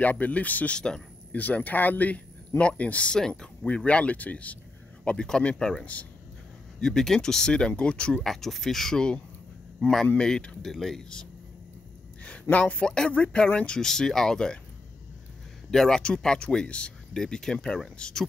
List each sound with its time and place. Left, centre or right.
0.0 s speech: left
0.7 s speech: centre
1.3 s speech: left
3.2 s speech: centre; by 4.6 s left
5.0 s speech: centre
6.8 s speech: centre
8.2 s speech: centre
12.2 s speech: left
15.7 s speech: centre